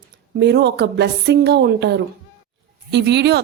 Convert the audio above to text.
మీరు ఒక బ్లెస్సింగ్గా ఉంటారు. ఈ వీడియో.